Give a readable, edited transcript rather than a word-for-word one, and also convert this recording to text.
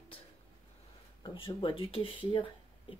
Comme je bois du kéfir et